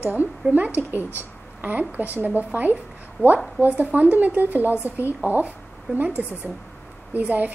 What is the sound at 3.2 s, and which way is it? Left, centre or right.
Speech, left.